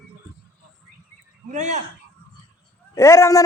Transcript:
A Ramzan.